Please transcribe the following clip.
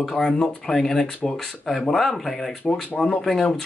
I am not playing an Xbox. Well, I am playing an Xbox, but I'm not being able to